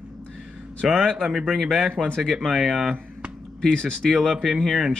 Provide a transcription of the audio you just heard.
So all right, let me bring you back once I get my piece of steel up in here and